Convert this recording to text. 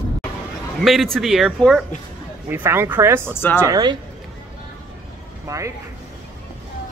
Made it to the airport. We found Chris. What's up? Jerry. Mike.